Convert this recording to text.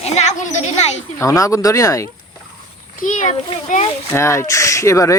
আগুন ধরি নাই। এখন আগুন ধরি নাই। কি? হ্যাঁ, এবারে।